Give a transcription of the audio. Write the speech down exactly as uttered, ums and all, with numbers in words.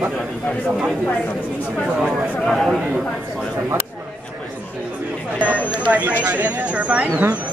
The, the vibration of the turbine. Mm-hmm.